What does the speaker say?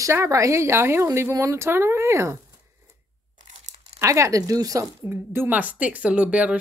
Shy right here, y'all. He don't even want to turn around. I got to do my sticks a little better.